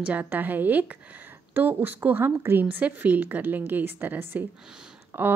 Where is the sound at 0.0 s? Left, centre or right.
Right.